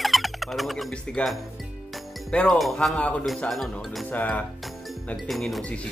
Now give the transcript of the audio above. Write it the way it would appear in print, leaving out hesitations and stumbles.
Para mag-imbestiga. Pero hanga ako dun sa ano, no, dun sa nagtingin ng CCTV.